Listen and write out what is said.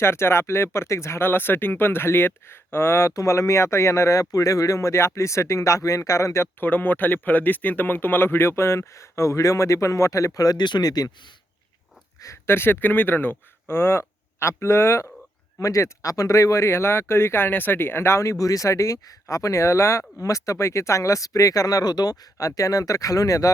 चार चार आपले प्रत्येक झाडाला सेटिंग पण झाली आहेत. तुम्हाला मी आता येणाऱ्या पुढे व्हिडिओमध्ये आपली सेटिंग दाखवेन, कारण त्यात थोडं मोठाले फळं दिसतील, तर मग तुम्हाला व्हिडिओमध्ये पण मोठाले फळं दिसून येतील. तर शेतकरी मित्रांनो, आपलं म्हणजेच आपण रविवारी ह्याला कळी काढण्यासाठी आणि डावणी भुरीसाठी आपण ह्याला मस्तपैकी चांगला स्प्रे करणार होतो आणि त्यानंतर खालून ह्याला.